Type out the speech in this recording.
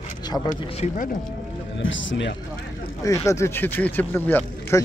شحال هذيك السيمانة؟ أنا ب 600. إيه غادي تشد فيه 800.